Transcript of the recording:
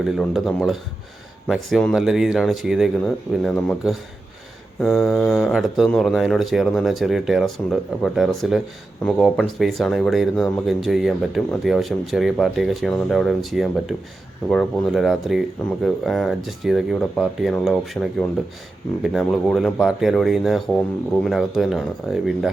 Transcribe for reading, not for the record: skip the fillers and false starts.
വെളിയിലുണ്ട്. നമ്മൾ മാക്സിമം നല്ല രീതിയിലാണ് ചെയ്തേക്കുന്നത്. പിന്നെ നമുക്ക് അടുത്തതെന്ന് പറഞ്ഞാൽ അതിനോട് ചേർന്ന് തന്നെ ചെറിയ ടെറസ് ഉണ്ട്. അപ്പോൾ ടെറസിൽ നമുക്ക് ഓപ്പൺ സ്പേസ് ആണ്. ഇവിടെ ഇരുന്ന് നമുക്ക് എൻജോയ് ചെയ്യാൻ പറ്റും. അത്യാവശ്യം ചെറിയ പാർട്ടിയൊക്കെ ചെയ്യണമെന്നുണ്ടെങ്കിൽ അവിടെ ഇരുന്ന് ചെയ്യാൻ പറ്റും, കുഴപ്പമൊന്നുമില്ല. രാത്രി നമുക്ക് അഡ്ജസ്റ്റ് ചെയ്തൊക്കെ ഇവിടെ പാർട്ടി ചെയ്യാനുള്ള ഓപ്ഷനൊക്കെ ഉണ്ട്. പിന്നെ നമ്മൾ കൂടുതലും പാർട്ടി അലോഡ് ചെയ്യുന്ന ഹോം റൂമിനകത്ത് തന്നെയാണ്. വീടിന്റെ.